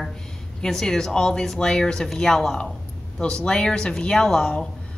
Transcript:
You can see there's all these layers of yellow. Those layers of yellow